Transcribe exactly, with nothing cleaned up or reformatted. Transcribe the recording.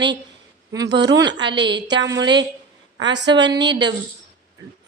भरून आले. त्यामुळे आसवांनी.